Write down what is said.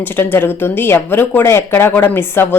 జరుగుతుంది. ఎవ్వరూ కూడా ఎక్కడా కూడా మిస్ అవ్వద్దు.